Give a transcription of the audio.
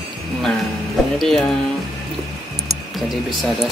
Nah, ini dia. Jadi bisa ada.